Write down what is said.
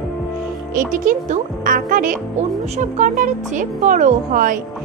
এটি কিন্তু আকারে অন্য সব গন্ডারের চেয়ে বড় হয়।